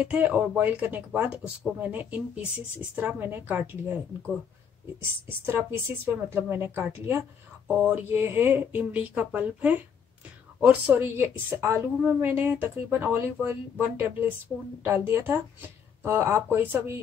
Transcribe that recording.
थे और बॉईल करने के बाद उसको मैंने इन पीसेस इस तरह मैंने काट लिया, इनको इस तरह पीसेस में मतलब मैंने काट लिया। और ये है इमली का पल्प है। और सॉरी, ये इस आलू में मैंने तकरीबन olive oil 1 table spoon डाल दिया था। आप कोई सा भी।